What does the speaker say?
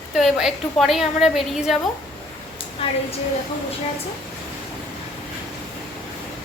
তো একটু পরেই আমরা বেরিয়ে যাব। আর এই যে দেখো বসে আছে।